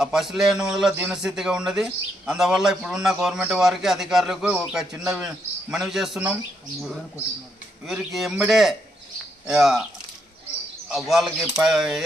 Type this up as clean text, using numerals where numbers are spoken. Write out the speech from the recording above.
ఆ పసిలేని దీనస్థితిగా ఉన్నది. అందువల్ల ఇప్పుడున్న గవర్నమెంట్ వారికి, అధికారులకు ఒక చిన్న మనవి చేస్తున్నాం. వీరికి ఎమ్మడే వాళ్ళకి.